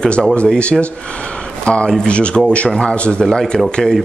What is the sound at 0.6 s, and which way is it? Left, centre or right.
Speech, left.